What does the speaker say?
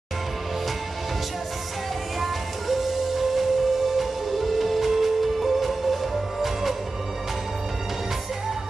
Just say I do. Tell